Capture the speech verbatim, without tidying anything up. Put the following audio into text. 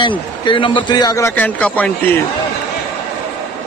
K U number three Agra Cantt का point ये।